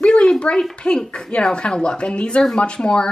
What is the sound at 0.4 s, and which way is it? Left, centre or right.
A woman's voice, left.